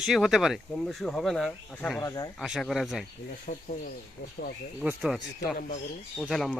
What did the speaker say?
বেশি হতে পারে। কম বেশি হবে না, আশা করা যায়। আশা করা যায়। এগুলো সব গোস্ত আছে। গোস্ত আছে তো। লম্বা গরু। উঁচা লম্বা।